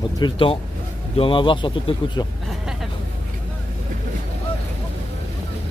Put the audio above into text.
Depuis le temps, il doit m'avoir sur toutes les coutures.